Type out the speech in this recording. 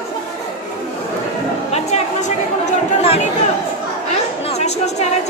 বাচ্চা এক মাস আগে কোনো জ্বর টর হয়নি তো? হ্যাঁ? শ্বাসকষ্ট, অ্যালার্জি?